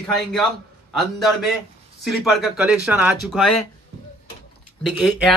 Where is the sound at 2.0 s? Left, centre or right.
Centre.